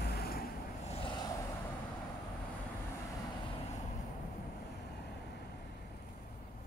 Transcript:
(no speech)